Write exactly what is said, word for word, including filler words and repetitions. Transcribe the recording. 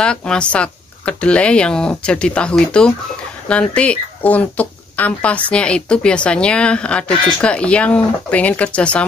Masak kedelai yang jadi tahu itu, nanti untuk ampasnya itu biasanya ada juga yang pengen kerjasama.